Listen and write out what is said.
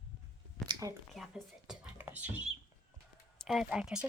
Evet, kıyafet seçeceğiz arkadaşlar. Evet arkadaşlar.